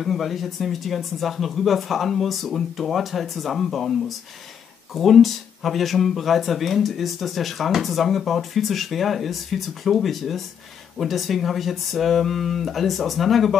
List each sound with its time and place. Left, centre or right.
0.0 s speech: centre
4.9 s speech: centre